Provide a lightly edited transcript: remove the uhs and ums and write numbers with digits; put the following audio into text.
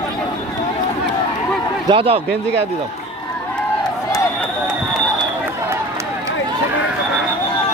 যাও যাও, গেঞ্জি গায়ে দিয়ে যাও।